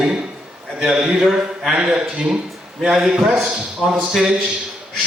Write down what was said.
Their leader and their team. May I request on the stage